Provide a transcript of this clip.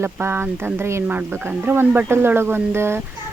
ಇಲ್ಲಪ್ಪ ಅಂತಂದ್ರೆ ಏನು ಮಾಡ್ಬೇಕಂದ್ರೆ, ಒಂದು ಬಟ್ಟಲೊಳಗೆ ಒಂದು.